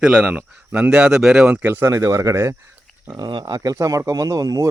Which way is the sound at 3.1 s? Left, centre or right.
Right.